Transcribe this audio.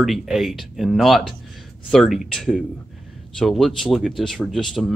38 and not 32. So let's look at this for just a minute.